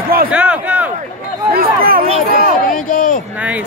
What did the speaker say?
Go, go! Angle. Nice.